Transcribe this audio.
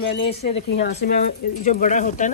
मैंने इसे देखिए यहाँ से मैं जो बड़ा होता है ना।